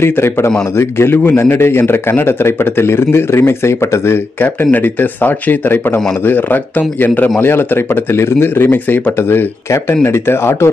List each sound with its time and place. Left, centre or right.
0.0 s a man's voice: left